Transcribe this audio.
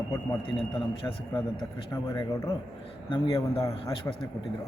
Support ಮಾಡ್ತೀನಿ ಅಂತ ನಮ್ಮ ಶಾಸಕರಾದಂಥ ಕೃಷ್ಣ ಬೈರೇಗೌಡರು ನಮಗೆ ಒಂದು ಆಶ್ವಾಸನೆ ಕೊಟ್ಟಿದ್ದರು.